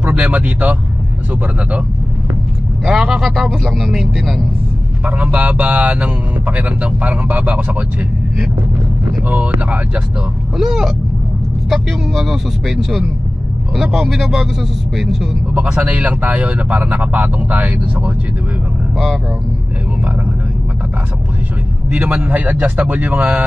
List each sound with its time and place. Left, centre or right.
0.0 s speech: right
2.8 s speech: centre
5.0 s speech: right
10.6 s speech: centre
15.5 s speech: right
22.2 s a man's voice: right